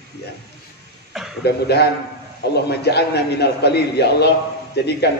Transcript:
Ya. Mudah-mudahan Allah maj'alna minal qalil. Ya Allah, jadikan